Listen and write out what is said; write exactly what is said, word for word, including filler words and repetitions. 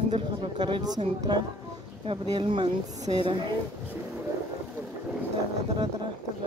Del Ferrocarril Central Gabriel Mancera.